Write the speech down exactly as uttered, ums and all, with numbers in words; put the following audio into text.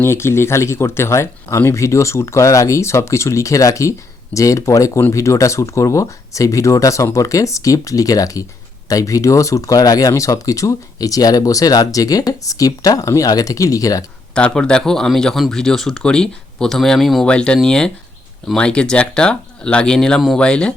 নিয়ে কী লেখালেখি করতে হয়। আমি ভিডিও শ্যুট করার আগেই সব কিছু লিখে রাখি যে এর পরে কোন ভিডিওটা শ্যুট করব, সেই ভিডিওটা সম্পর্কে স্ক্রিপ্ট লিখে রাখি। তাই ভিডিও শ্যুট করার আগে আমি সব কিছু এই চেয়ারে বসে রাত জেগে স্ক্রিপ্টটা আমি আগে থেকেই লিখে রাখি। তারপর দেখো, আমি যখন ভিডিও শ্যুট করি, প্রথমে আমি মোবাইলটা নিয়ে মাইকের জ্যাকটা লাগিয়ে নিলাম মোবাইলে।